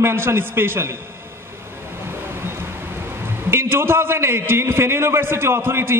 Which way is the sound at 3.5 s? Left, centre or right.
Right.